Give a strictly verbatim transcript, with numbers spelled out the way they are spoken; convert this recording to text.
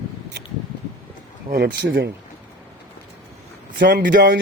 Öyle bir şey demedim. Sen bir daha önce.